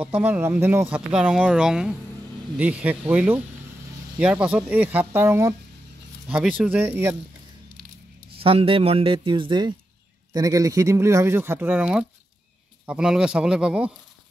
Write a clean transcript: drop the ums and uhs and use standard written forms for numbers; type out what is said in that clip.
বৰ্তমান ৰামধেনু সাতোটা ৰঙৰ ৰং দি শেষ কৰিলোঁ। ইয়াৰ পাছত এই সাতটা ৰঙত ভাবিছোঁ যে ইয়াত Sunday, Monday, Tuesday তেনেকৈ লিখি দিম বুলি ভাবিছোঁ সাতোটা ৰঙত। আপোনালোকে চাবলৈ পাব।